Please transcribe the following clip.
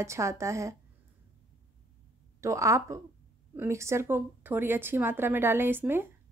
अच्छा आता है। तो आप मिक्सचर को थोड़ी अच्छी मात्रा में डालें इसमें।